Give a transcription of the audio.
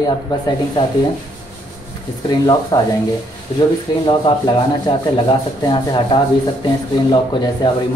आपके पास सेटिंग्स आती है, स्क्रीन लॉक्स आ जाएंगे। तो जो भी स्क्रीन लॉक आप लगाना चाहते हैं लगा सकते हैं, यहाँ से हटा भी सकते हैं स्क्रीन लॉक को। जैसे आप रिमूव।